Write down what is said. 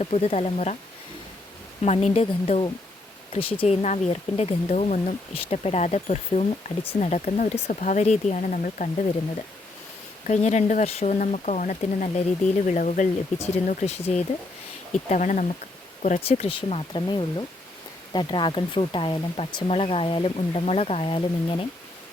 പുതുതലമുറ മണ്ണിന്റെ ഗന്ധവും കൃഷി ചെയ്യുന്ന ആ വിയർപ്പിന്റെ ഗന്ധവുമൊന്നും ഇഷ്ടപ്പെടാതെ പെർഫ്യൂം അടിച്ച് നടക്കുന്ന ഒരു സ്വഭാവ രീതിയാണ് നമ്മൾ കണ്ടുവരുന്നത്. കഴിഞ്ഞ 2 വർഷവും നമുക്ക് ഓണത്തിന് നല്ല രീതിയിൽ വിളവുകൾ ലഭിച്ചിരുന്നു കൃഷി ചെയ്ത്. ഇത്തവണ നമുക്ക് കുറച്ച് കൃഷി മാത്രമേ ഉള്ളൂ. ഡ്രാഗൺ ഫ്രൂട്ടായാലും പച്ചമുളകായാലും ഉണ്ടമുളകായാലും ഇങ്ങനെ.